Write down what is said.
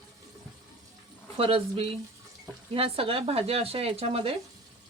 फरसबी ह्या सगळ्या भाज्या अशा याच्यामध्ये.